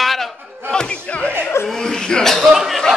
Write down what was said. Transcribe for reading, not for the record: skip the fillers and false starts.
Got him. Fucking got him.